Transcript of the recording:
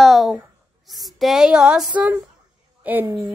So, stay awesome and